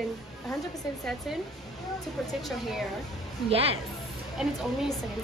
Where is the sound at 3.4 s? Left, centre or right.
Centre.